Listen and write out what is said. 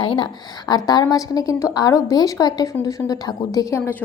তাই না? আর তার মাঝখানে কিন্তু আরও বেশ কয়েকটা সুন্দর সুন্দর ঠাকুর দেখে আমরা।